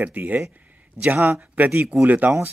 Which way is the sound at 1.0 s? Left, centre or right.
Right.